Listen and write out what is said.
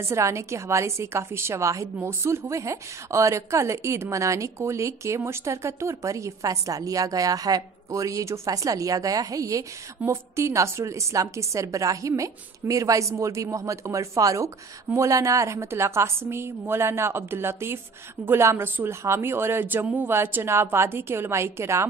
नजर आने के हवाले से काफ़ी शवाहिद मौसूल हुए हैं और कल ईद मनाने को लेके मुश्तरका तौर पर यह फैसला लिया गया है। और ये जो फैसला लिया गया है ये मुफ्ती नासरुल इस्लाम की सरबराही में मीरवाइज़ मौलवी मोहम्मद उमर फारूक, मौलाना रहमतुल्लाह कासमी, मौलाना अब्दुल लतीफ़, गुलाम रसूल हामी और जम्मू व चनाब वादी के उलमाए किराम।